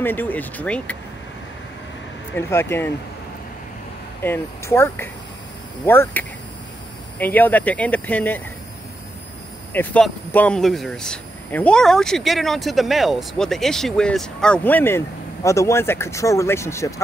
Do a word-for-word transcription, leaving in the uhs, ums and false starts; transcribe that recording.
Women do is drink and fucking and twerk, work, and yell that they're independent and fuck bum losers. And why aren't you getting onto the males? Well, the issue is our women are the ones that control relationships.